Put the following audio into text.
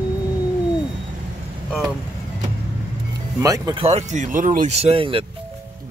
Mike McCarthy literally saying that.